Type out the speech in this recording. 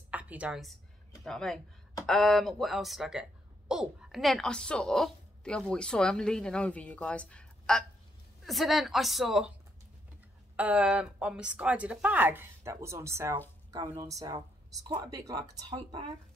Happy days. You know what I mean? What else did I get? Oh, and then I saw the other week, sorry, I'm leaning over you guys. So then I saw on Missguided a bag that was on sale, going on sale. It's quite a big, like, tote bag.